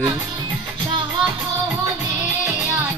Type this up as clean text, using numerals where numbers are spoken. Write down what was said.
স্বপনে।